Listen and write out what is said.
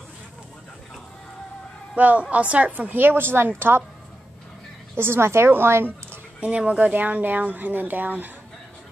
Well, I'll start from here, which is on the top. This is my favorite one. And then we'll go down, down, and then down.